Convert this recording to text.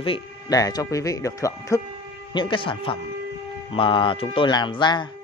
Vị để cho quý vị được thưởng thức những cái sản phẩm mà chúng tôi làm ra.